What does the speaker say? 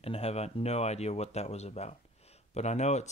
And I have no idea what that was about. But I know it